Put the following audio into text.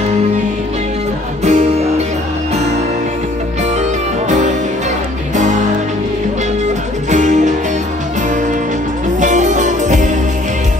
(no speech)